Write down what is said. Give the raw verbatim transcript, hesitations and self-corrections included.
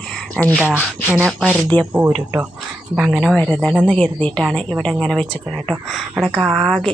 എന്താ ഇങ്ങനെ വരുതിയാൽ പോരും കേട്ടോ. അപ്പം അങ്ങനെ വരുതണമെന്ന് കരുതിയിട്ടാണ് ഇവിടെ ഇങ്ങനെ വെച്ചിരിക്കണത് കേട്ടോ. അവിടെയൊക്കെ ആകെ.